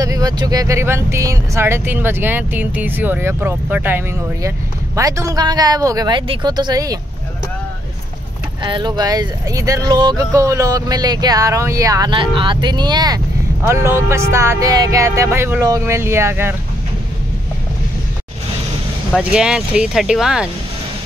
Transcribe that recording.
अभी बज चुके हैं करीबन 3, 3:30 बज गए हैं, 3:30 ही हो रही है, प्रॉपर टाइमिंग हो रही है। भाई तुम कहाँ गायब हो गए भाई, दिखो तो सही। हेलो गाइस, इधर लोग को व्लॉग में लेके आ रहा हूँ, ये आते नहीं है और लोग पछताते हैं, कहते हैं भाई व्लॉग में लिया कर। बज गए हैं 3:31।